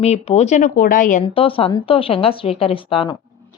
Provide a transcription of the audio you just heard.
మీ పూజను కూడా ఎంతో సంతోషంగా స్వీకరిస్తాను.